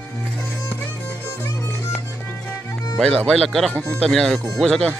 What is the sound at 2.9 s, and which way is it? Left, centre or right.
Speech, centre.